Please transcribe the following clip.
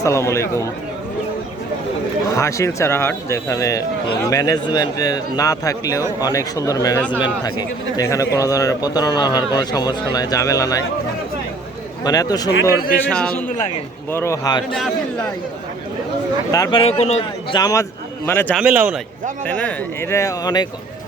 আসসালামু আলাইকুম। হাসিল চারাহাট, যেখানে ম্যানেজমেন্টের না থাকলেও অনেক সুন্দর ম্যানেজমেন্ট থাকে, যেখানে কোনো ধরনের প্রতারণা হওয়ার কোনো সমস্যা নাই, ঝামেলা নাই। মানে এত সুন্দর বিশাল বড় হাট, তারপরে কোনো মানে ঝামেলাও নাই, তাই না? এটা অনেক।